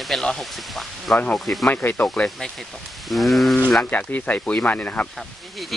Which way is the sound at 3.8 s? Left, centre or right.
Centre.